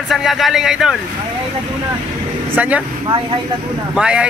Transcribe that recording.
Saan nga galing, idol? Majayjay Laguna. Saan yan? Majayjay Laguna. Majayjay.